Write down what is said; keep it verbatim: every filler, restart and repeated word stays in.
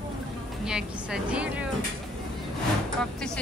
Я кесадилью. Пап, ты.